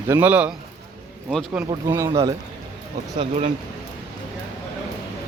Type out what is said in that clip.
జన్మలో మోచుకొని పుట్టుకుని ఉండాలి. ఒకసారి చూడండి.